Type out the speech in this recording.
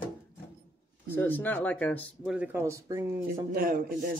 So it's not like a, what do they call a spring something? No, there's